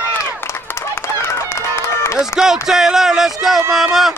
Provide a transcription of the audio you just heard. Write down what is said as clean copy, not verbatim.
Let's go, Taylor. Let's go, Mama.